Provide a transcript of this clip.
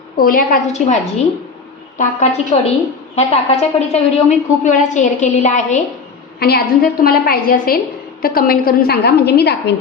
ओल्या काजूची भाजी, ताकाची कढी. ह्या ताकाच्या कढीचा व्हिडिओ मी खूप वेळा शेअर केलेला आहे आणि अजून जर तुम्हाला पाहिजे असेल तर कमेंट करून सांगा, म्हणजे मी दाखवेन.